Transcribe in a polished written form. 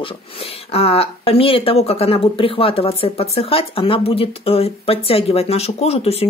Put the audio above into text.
По мере того, как она будет прихватываться и подсыхать, она будет подтягивать нашу кожу, то есть у